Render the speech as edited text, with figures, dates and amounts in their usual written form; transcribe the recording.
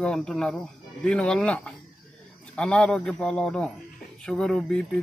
ఉంటున్నారు. దీనివలన అనారోగ్య పాలవడం, షుగరు, బీపీ.